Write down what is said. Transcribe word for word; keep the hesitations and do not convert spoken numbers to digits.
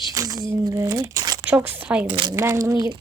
Sizin böyle çok saygılıyım. Ben bunu.